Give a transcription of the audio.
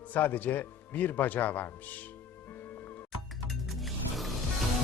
Sadece bir bacağı varmış.